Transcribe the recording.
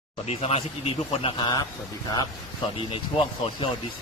สวัสดีสมาชิกยินดีทุกคนนะครับ สวัสดีครับ สวัสดีในช่วง Social.